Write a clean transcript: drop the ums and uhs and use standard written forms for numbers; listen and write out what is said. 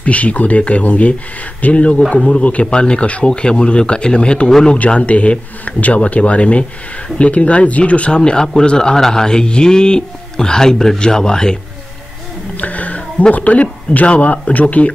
Species को देखे होंगे। जिन लोगों को मुर्गों के पालने का शौक़ है, मुर्गियों का इल्म है, तो वो लोग जानते हैं जावा के बारे में। लेकिन गाइस ये जो सामने आपको नज़र आ रहा है ये हाइब्रिड जावा है। मुख्तलिफ जावा जो कि